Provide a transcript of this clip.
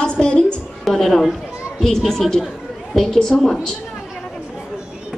Parents, turn around. Please be seated. Thank you so much.